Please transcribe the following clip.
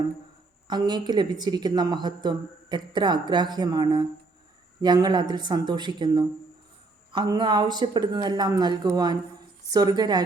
അങ്ങേക്ക് ലഭിച്ചിരിക്കുന്ന മഹത്വം എത്ര അഗ്രാഹ്യമാണ്! ഞങ്ങൾ അതിൽ സന്തോഷിക്കുന്നു. അങ്ങ് ആവശ്യപ്പെടുന്നതെല്ലാം നൽകുവാൻ. സ്വർഗ.